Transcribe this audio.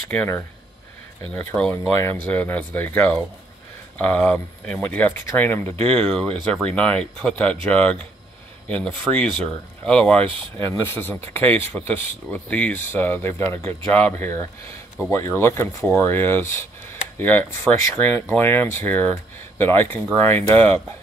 Skinner, and they're throwing glands in as they go. And what you have to train them to do is every night put that jug in the freezer. Otherwise, and this isn't the case with these, they've done a good job here. But what you're looking for is you got fresh glands here that I can grind up.